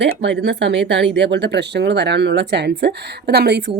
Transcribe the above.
വരുന്ന സമയത്താണ് ഇതേപോലത്തെ പ്രശ്നങ്ങൾ വരാനുള്ള ചാൻസ്. അപ്പോൾ നമ്മൾ ഈ